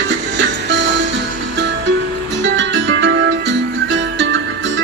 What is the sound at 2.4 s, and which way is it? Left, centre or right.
Music, right.